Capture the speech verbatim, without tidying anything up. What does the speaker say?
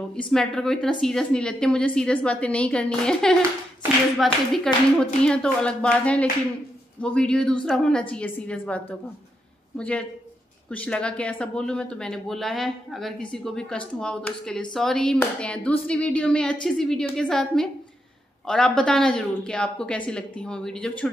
इस मैटर को इतना सीरियस नहीं लेते, मुझे सीरियस बातें नहीं करनी है। सीरियस बातें भी करनी होती हैं तो अलग बात है, लेकिन वो वीडियो दूसरा होना चाहिए सीरियस बातों का। मुझे कुछ लगा कि ऐसा बोलूँ मैं तो मैंने बोला है। अगर किसी को भी कष्ट हुआ हो तो उसके लिए सॉरी। मिलते हैं दूसरी वीडियो में अच्छी सी वीडियो के साथ में, और आप बताना ज़रूर कि आपको कैसी लगती है वो वीडियो। जब छोटी।